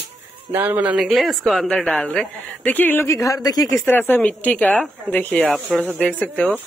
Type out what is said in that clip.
दान बनाने के लिए उसको अंदर डाल रहे। देखिए इन लोग की घर देखिए किस तरह से मिट्टी का, देखिए आप थोड़ा सा देख सकते हो।